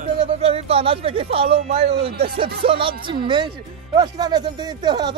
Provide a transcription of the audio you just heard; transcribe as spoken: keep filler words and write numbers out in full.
Foi pra mim, pra Nath, pra quem falou mais, decepcionado de mente. Eu acho que na minha não tem enterrado.